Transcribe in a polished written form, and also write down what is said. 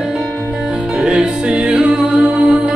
It's you.